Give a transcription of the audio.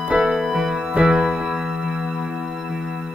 (no speech)